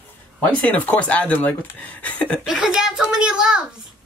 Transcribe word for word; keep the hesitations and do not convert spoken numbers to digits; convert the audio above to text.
Why are you saying of course Adam? Like what? Because you have so many loves.